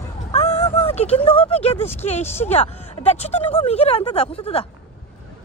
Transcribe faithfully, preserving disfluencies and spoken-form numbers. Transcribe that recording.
아마 게 김도 베 게드시키 시야. 다 추트는 거 미기라 안다다 고소다.